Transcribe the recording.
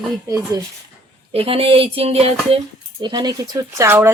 এই যে এখানে এই চিংড়ি আছে, এখানে কিছু চাওড়া।